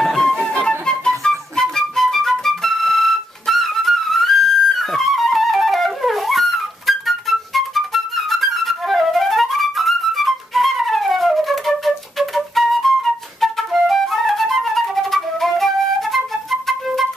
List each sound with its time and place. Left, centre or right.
0.0 s music: centre
0.6 s flute: centre
1.6 s music: centre
16.6 s flute: centre